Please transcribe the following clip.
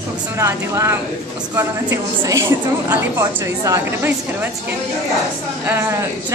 Kog sam radila skoro na celom svetu, ali je počeo iz Zagreba, iz Hrvatske.